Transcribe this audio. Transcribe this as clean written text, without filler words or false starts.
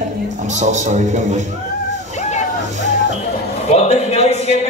I'm so sorry, come here. What the hell is happening?